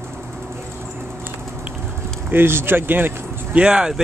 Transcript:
It is gigantic. Yeah.